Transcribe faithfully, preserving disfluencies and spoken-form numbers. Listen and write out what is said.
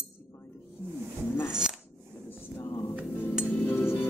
By the huge mass of a star.